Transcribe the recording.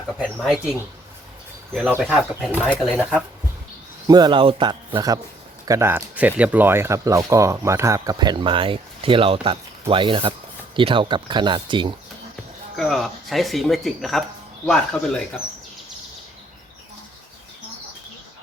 กับแผ่นไม้จริง เดี๋ยวเราไปทาบกับแผ่นไม้กันเลยนะครับ เมื่อเราตัดนะครับกระดาษเสร็จเรียบร้อยครับ เราก็มาทาบกับแผ่นไม้ที่เราตัดไว้นะครับ ที่เท่ากับขนาดจริง ก็ใช้สีเมจิกนะครับ วาดเข้าไปเลยครับ